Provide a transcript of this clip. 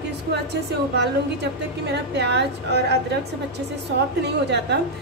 इसको अच्छे से उबाल लूँगी जब तक कि मेरा प्याज और अदरक सब अच्छे से सॉफ्ट नहीं हो जाता।